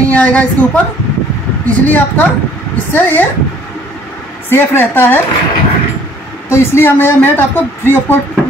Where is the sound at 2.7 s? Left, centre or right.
Left.